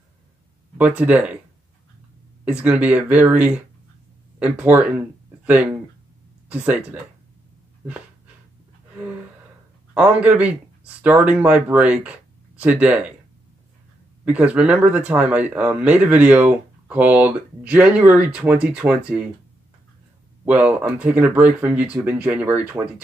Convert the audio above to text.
But today is going to be a very important thing to say today. I'm going to be starting my break today. Because remember the time I made a video called January 2020. Well, I'm taking a break from YouTube in January 2020.